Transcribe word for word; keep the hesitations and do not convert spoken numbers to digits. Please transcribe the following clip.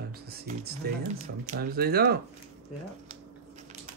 Sometimes the seeds stay in, sometimes they don't. Yeah.